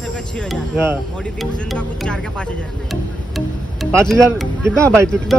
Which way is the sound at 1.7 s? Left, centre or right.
Centre.